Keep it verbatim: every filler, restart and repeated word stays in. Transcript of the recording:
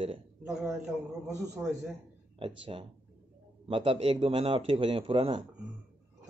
लग रहा है, हमको महसूस हो रहा है। अच्छा, मतलब एक दो महीना आप ठीक हो जाएंगे पूरा ना?